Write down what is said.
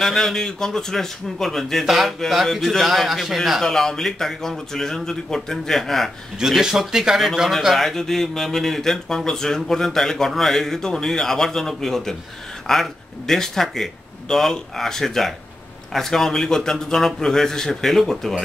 না, উনি কংগ্রেচুলেশন করবেন যে তার কিছু যায় আসে না। দল আওয়ামী লীগ, তাকে কংগ্রেচুলেশন যদি করতেন যে হ্যাঁ, যদি সত্যিকারের জনতা রায় যদি মেনে নিতেন, কংগ্রেচুলেশন করতেন, তাহলে ঘটনা হয়ে যেত, উনি আবার জনপ্রিয় হতেন। আর দেশ থাকে, দল আসে যায়। আজকে আওয়ামী লীগ অত্যন্ত জনপ্রিয় হয়েছে, সে ফেলও করতে পারে।